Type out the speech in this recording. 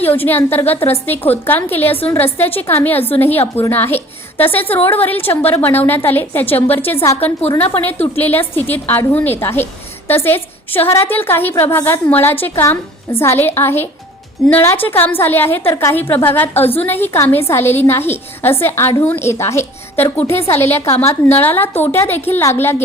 योजनेअंतर्गत रस्ते खोदकाम केले असून रस्त्याची कामे अजूनही अपूर्ण आहे. तसेच रोडवरील चंबर बनवण्यात आले, त्या चंबरचे झाकण पूर्णपणे तुटलेल्या स्थितीत आढळून येत आहे. तसेच शहरातील काही प्रभागात मळाचे काम झाले आहे, नळाचे काम झाले आहे, तर काही प्रभागात अजूनही कामे झालेली नाही असे आढळून येत आहे. तर कुठे झालेल्या कामात नळाला तोट्या देखील लागल्या.